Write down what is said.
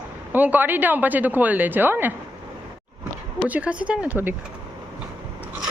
હું કરી દઉં પછી તું ખોલ દેજે હો ને. ઓછી ખાસી છે ને થોડીક.